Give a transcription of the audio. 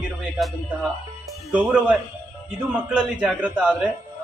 ಇರಬೇಕಾದಂತಹ ಗೌರವ ಇದು ಮಕ್ಕಳಲ್ಲಿ ಜಾಗೃತ ಆದರೆ.